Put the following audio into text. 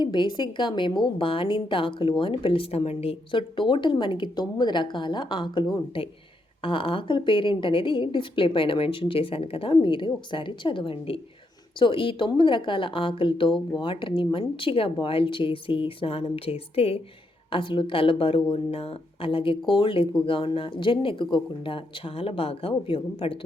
బేసిక్గా మేము బానింత ఆకులు అని పిలుస్తామండి. సో టోటల్ మనకి 9 రకాల ఆకులు ఉంటాయి. ఆ ఆకుల పేరేంటనేది డిస్ప్లే పైన మెన్షన్ చేశాను కదా, మీరు ఒకసారి చదవండి. సో ఈ 9 రకాల ఆకులతో వాటర్ని మంచిగా బాయిల్ చేసి స్నానం చేస్తే అసలు తల బరువు ఉన్నా, అలాగే కోల్డ్ ఎక్కువగా ఉన్నా జెన్ ఎక్కుకోకుండా చాలా బాగా ఉపయోగం పడుతుంది.